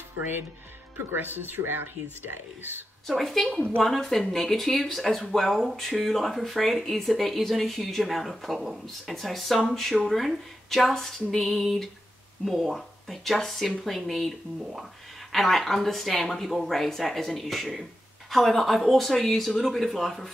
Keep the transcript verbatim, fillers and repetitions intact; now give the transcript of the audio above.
Fred progresses throughout his days. So I think one of the negatives as well to Life of Fred is that there isn't a huge amount of problems. And so some children just need more. They just simply need more. And I understand when people raise that as an issue. However, I've also used a little bit of Life of